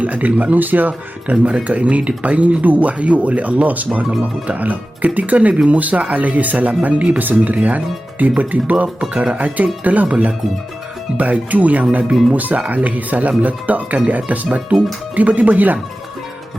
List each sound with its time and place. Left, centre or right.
0.0 s speech: right
1.5 s speech: right